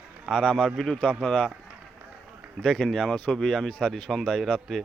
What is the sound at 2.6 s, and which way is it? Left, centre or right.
Speech, centre.